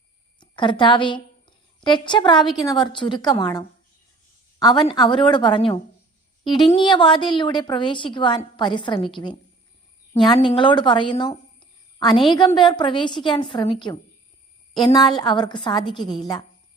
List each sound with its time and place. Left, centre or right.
0.3 s a woman's voice: centre